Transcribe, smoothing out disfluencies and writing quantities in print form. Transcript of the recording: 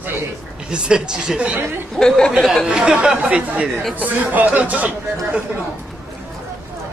SHJ。 SHJ です。スーパー HG。